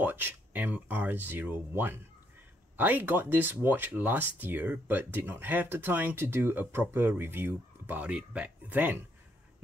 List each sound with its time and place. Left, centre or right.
0.0 s speech: right
8.0 s speech: right